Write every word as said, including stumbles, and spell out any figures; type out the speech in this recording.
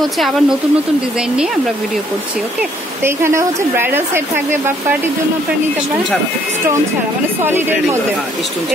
হচ্ছে আবার নতুন নতুন ডিজাইন নিয়ে আমরা ভিডিও করছি। ওকে, তো এখানে হচ্ছে ব্রাইডাল সেট থাকবে বা পার্টির জন্য আপনারা নিতে পারেন, স্টোন ছাড়া, মানে সলিডের মধ্যে।